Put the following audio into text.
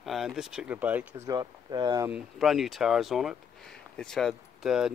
And this particular bike has got brand new tires on it. It's had